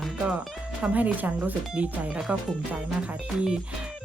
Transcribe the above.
ก็ทำให้ดิฉันรู้สึกดีใจและก็ภูมิใจมากค่ะที่